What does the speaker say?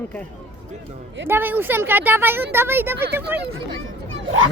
Dawaj ósemka, dawaj, dawaj, dawaj, dawaj.